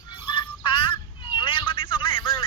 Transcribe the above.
ถามแม่นบ่ที่ส่งมาให้เบิ่งน